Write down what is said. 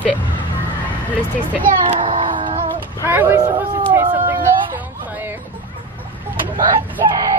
Let's taste it. No. How are we supposed to taste something that's still on fire?